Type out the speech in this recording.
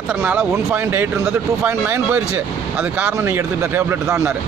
ஏற்றுறனால 1.8 இருந்தது 2.9 போயிடுச்சு. அது காரணம் நீங்கள் எடுத்துக்கிட்ட டேப்லெட் தான்.